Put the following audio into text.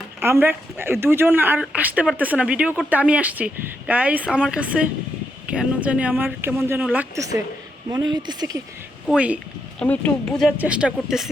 আমরা দুজন আর আসতে পারতেছে না ভিডিও করতে, আমি আসছি। গাইস, আমার কাছে কেন জানি আমার কেমন যেন লাগতেছে, মনে হইতেছে কি কই, আমি একটু বোঝার চেষ্টা করতেছি।